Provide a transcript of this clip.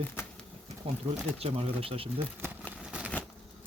Kontrol edeceğim arkadaşlar şimdi.